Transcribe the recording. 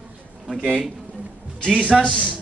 Okay? Jesus.